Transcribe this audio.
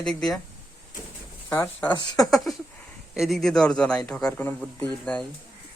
এদিক দিয়ে সার সার সার। এদিক দিয়ে দরজা নাই, ঢোকার কোনো বুদ্ধি নাই।